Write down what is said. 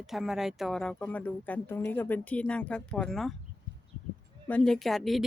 ทำอะไรต่อเราก็มาดูกัน ตรงนี้ก็เป็นที่นั่งพักผ่อนเนาะ บรรยากาศดี